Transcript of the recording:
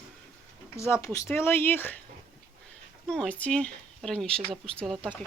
Запустила їх. Ну, а ці раніше запустила, так як.